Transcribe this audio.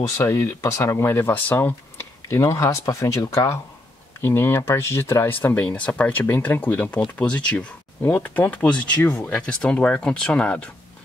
Ou sair, passar alguma elevação, ele não raspa a frente do carro e nem a parte de trás também. Nessa parte é bem tranquila, é um ponto positivo. Um outro ponto positivo é a questão do ar-condicionado.